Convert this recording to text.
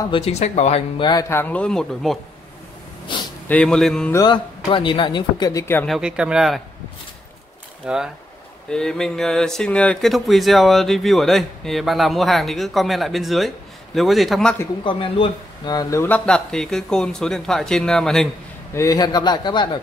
Với chính sách bảo hành 12 tháng, lỗi 1 đổi 1. Thì một lần nữa các bạn nhìn lại những phụ kiện đi kèm theo cái camera này. Đó. Thì mình xin kết thúc video review ở đây. Thì bạn nào mua hàng thì cứ comment lại bên dưới. Nếu có gì thắc mắc thì cũng comment luôn. Nếu lắp đặt thì cứ call số điện thoại trên màn hình. Thì hẹn gặp lại các bạn ở.